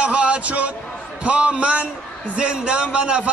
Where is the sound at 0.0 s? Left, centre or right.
Centre.